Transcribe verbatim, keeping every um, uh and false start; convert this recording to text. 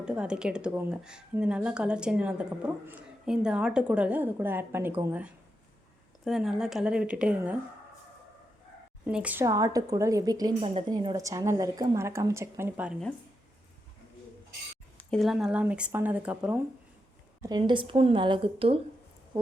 போட்டு வதக்கி எடுத்துக்கோங்க. இந்த நல்லா கலர் சேஞ்ச் ஆனதுக்கப்புறம் இந்த ஆட்டுக்குடலை அது கூட ஆட் பண்ணிக்கோங்க. இதை நல்லா கிளறி விட்டுட்டே இருங்க. நெக்ஸ்ட்டு ஆட்டுக்குடல் எப்படி க்ளீன் பண்ணுறதுன்னு என்னோடய சேனலில் இருக்குது, மறக்காமல் செக் பண்ணி பாருங்கள். இதெல்லாம் நல்லா மிக்ஸ் பண்ணதுக்கப்புறம் ரெண்டு ஸ்பூன் மிளகுத்தூள்.